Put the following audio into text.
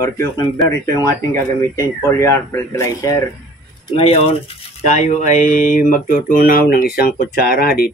Or cucumber, ito yung ating gagamitin, foliar fertilizer. Ngayon, tayo ay magtutunaw ng isang kutsara dito.